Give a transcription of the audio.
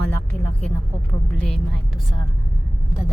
Malaki-laki na ko problema ito sa.